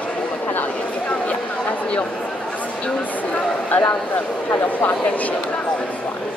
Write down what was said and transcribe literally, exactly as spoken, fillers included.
我们看到的颜色不一样，但是又因此而让这他的画更显得梦幻。